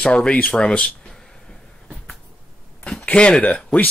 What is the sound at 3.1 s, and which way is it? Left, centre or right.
Speech, left.